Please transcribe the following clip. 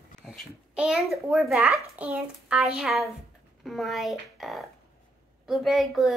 Action. And we're back, and I have my blueberry glue.